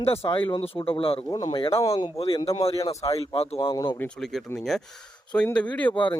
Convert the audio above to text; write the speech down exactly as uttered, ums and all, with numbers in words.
இந்த சாயில் வந்து சூட்டபுளாக இருக்கும், நம்ம இடம் வாங்கும்போது எந்த மாதிரியான சாயில் பார்த்து வாங்கணும் அப்படின்னு சொல்லி கேட்டிருந்தீங்க. ஸோ இந்த வீடியோ பாருங்கள்.